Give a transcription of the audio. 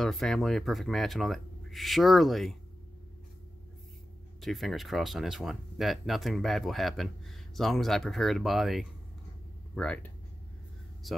Family, a perfect match and all that. Surely, two fingers crossed on this one, that nothing bad will happen as long as I prepare the body right. So.